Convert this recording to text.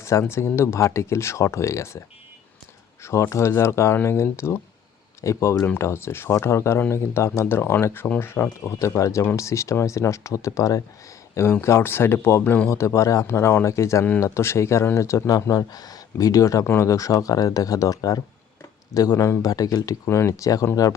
চান্সে কিন্তু vertical short হয়ে গেছে। শর্ট হয়ে যাওয়ার কারণে কিন্তু এই প্রবলেমটা হচ্ছে। শর্ট হওয়ার কারণে কিন্তু আপনাদের অনেক সমস্যা হতে পারে, যেমন সিস্টেম আইসি নষ্ট হতে পারে এবং আউটসাইডে প্রবলেম হতে পারে, আপনারা অনেকেই জানেন না। তো সেই কারণের জন্য আপনার ভিডিওটা মনোযোগ সহকারে দেখা দরকার। দেখুন, আমি ভার্টিক্যালটি খুলে নিচ্ছি। এখনকার।